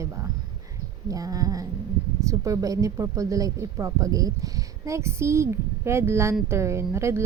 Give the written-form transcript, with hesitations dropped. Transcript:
Diba? Yan. Super bait ni Purple Delight i-propagate. Next, si Red Lantern. Red